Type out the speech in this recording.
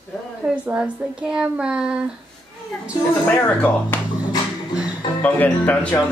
Hers loves the camera. It's a miracle. I'm going to bounce you on.